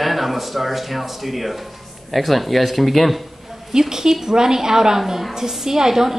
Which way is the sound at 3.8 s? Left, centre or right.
Centre.